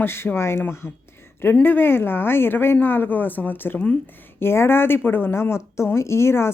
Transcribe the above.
శివాయ నమః. 2024వ సంవత్సరం ఏడాది పొడవునా మొత్తం ఈ రాశి.